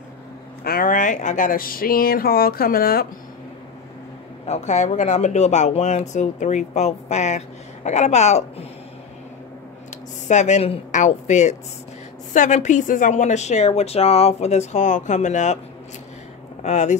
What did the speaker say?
All right, I got a Shein haul coming up. Okay, I'm gonna do about 1, 2, 3, 4, 5. I got about 7 outfits, 7 pieces I want to share with y'all for this haul coming up. These